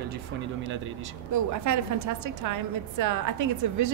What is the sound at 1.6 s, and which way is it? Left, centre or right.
A woman's voice, right.